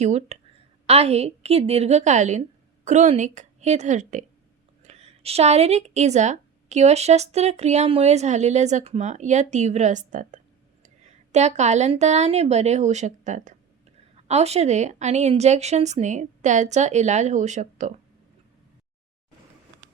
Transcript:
Acute आहे की दीर्घकालीन, क्रोनिक हे ठरते. शारीरिक इजा किंवा शस्त्रक्रियामुळे झालेल्या जखमा या तीव्र असतात. त्या कालांतराने बरे होऊ शकतात. औषधे आणि इंजेक्शन्सने त्याचा इलाज होऊ शकतो.